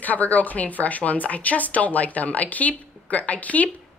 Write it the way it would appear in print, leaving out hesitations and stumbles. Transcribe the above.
CoverGirl Clean Fresh ones, I just don't like them. I keep